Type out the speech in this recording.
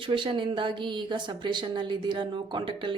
Situation ಇಂದಾಗಿ ಈಗ separation ಅಲ್ಲಿ ಇದ್ದೀರಾ, ನೋ ಕಾಂಟ್ಯಾಕ್ಟ್ ಅಲ್ಲಿ.